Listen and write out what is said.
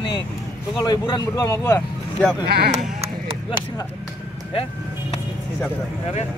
Nih, lu kalau hiburan berdua sama gua. Siap. Jelas nggak? Ya? Siap, siap. Ya.